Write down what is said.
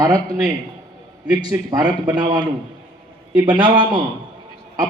ભારતને વિકસિત ભારત બનાવવાનું, એ બનાવવામાં.